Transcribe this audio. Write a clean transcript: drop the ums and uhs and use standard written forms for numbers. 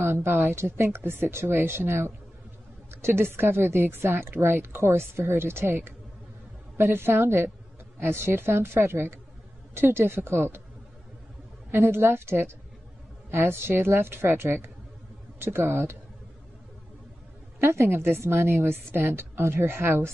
Gone by to think the situation out, to discover the exact right course for her to take, but had found it, as she had found Frederick, too difficult, and had left it, as she had left Frederick, to God. Nothing of this money was spent on her house.